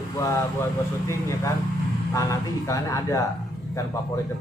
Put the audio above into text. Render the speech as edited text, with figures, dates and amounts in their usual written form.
Gua syuting ya kan. Nah nanti ikannya ada ikan favorit.